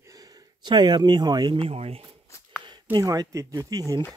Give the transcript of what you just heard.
ใช่ครับมีหอย มีหอย มีหอยติดอยู่ที่หิน